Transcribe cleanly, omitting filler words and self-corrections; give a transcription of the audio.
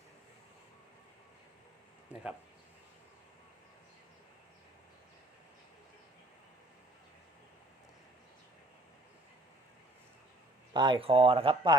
นะครับ ป้ายคอนะครับป้าย